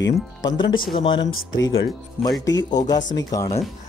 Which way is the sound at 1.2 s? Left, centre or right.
Left.